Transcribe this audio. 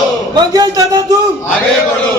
मंगेश दादा तुम आगे बढ़ो.